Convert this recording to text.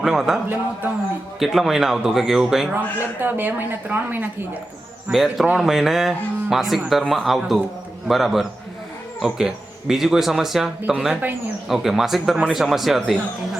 Problem હતા? Problem હતો અમને. કેટલા મહિના આવતું કે કેવું કંઈ? પ્રોબ્લેમ તો 2 મહિના, 3 મહિના થઈ જતું. 2-3 મહિને માસિક ધર્મ આવતું, બરાબર. ઓકે, બીજી કોઈ સમસ્યા તમને? બીજી તો કંઈ નહીં હતી. ઓકે, માસિક ધર્મની સમસ્યા હતી. હતી, હા.